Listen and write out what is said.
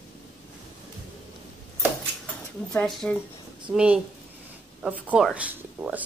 Confession is me. Of course, it was.